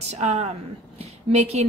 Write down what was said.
making